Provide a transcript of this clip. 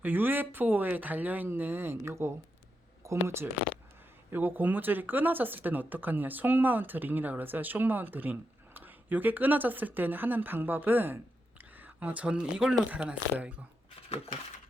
UFO에 달려있는 요거 고무줄, 요거 고무줄이 끊어졌을 때는 어떡하냐, shock mount ring이라 그러죠. Shock mount ring. 요게 끊어졌을 때는 하는 방법은 전 이걸로 달아놨어요. 이거 요거.